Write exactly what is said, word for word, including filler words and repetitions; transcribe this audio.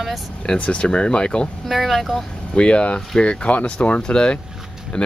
Thomas. And Sister Mary Michael. Mary Michael. We, uh, we got caught in a storm today, and